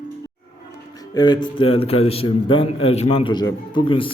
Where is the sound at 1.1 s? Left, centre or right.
Centre.